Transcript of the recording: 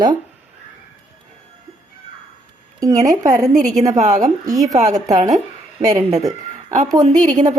ഇങ്ങനെ പരന്നിരിക്കുന്ന ഭാഗം ഈ ഭാഗത്താണ് വരേണ്ടത്. ആ പൊന്തിയിരിക്കുന്ന